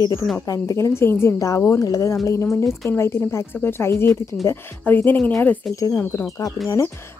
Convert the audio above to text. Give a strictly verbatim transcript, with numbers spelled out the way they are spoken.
ചെയ്തിട്ട് നോക്കാം എന്തെങ്കിലും ചേഞ്ച് ഉണ്ടാവുമോ എന്നുള്ളത്. നമ്മൾ ഇതിനു മുന്നേ സ്കിൻ വൈറ്റനിങ് പാക്സൊക്കെ ട്രൈ ചെയ്തിട്ടുണ്ട്. അപ്പോൾ ഇതിനെങ്ങനെയാണ് റിസൾട്ട് നമുക്ക് നോക്കാം. അപ്പോൾ ഞാൻ